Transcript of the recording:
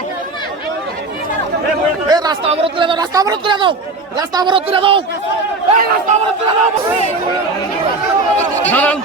এই রাস্তা অবরোধ করে দাও, রাস্তা অবরোধ করে দাও, রাস্তা অবরোধ করে দাও, এই রাস্তা অবরোধ করে দাও।